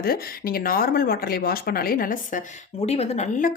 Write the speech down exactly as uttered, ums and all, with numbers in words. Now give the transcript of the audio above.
நீங்கள் normal வாட்டர்லேயே wash பண்ணாலே நல்லா ச முடி வந்து நல்லா.